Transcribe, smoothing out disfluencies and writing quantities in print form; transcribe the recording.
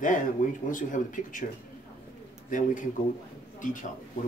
Then once you have the picture, then we can go detail. What